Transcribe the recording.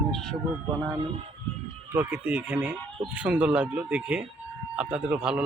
সবুজ বনানী প্রকৃতি এখানে খুব সুন্দর লাগলো দেখে, আপনাদেরও ভালো।